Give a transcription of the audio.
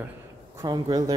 Chrome grille there.